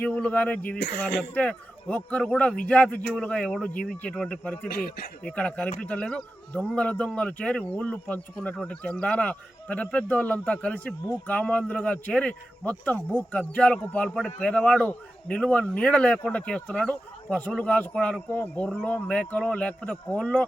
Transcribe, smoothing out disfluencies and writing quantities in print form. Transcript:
జీవులుగానే జీవిస్తున్నారు తప్పితే ఒక్కరు కూడా విజాతి జీవులుగా ఎవడు జీవించేటువంటి పరిస్థితి ఇక్కడ కనిపించలేదు. దొంగలు దొంగలు చేరి ఊళ్ళు పంచుకున్నటువంటి చందాన పెద్ద పెద్ద వాళ్ళంతా కలిసి భూ కామాంధులుగా చేరి మొత్తం భూ కబ్జాలకు పాల్పడి పేదవాడు నిలువ నీడ లేకుండా చేస్తున్నాడు. పశువులు కాసుకోవడానికో, గొర్రెలో, మేకలో, లేకపోతే కోళ్ళో.